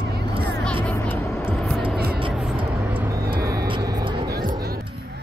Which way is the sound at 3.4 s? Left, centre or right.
Centre.